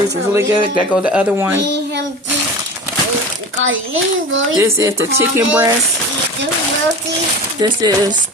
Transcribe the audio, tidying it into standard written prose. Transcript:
It's really good. There goes the other one. This is the chicken breast. This is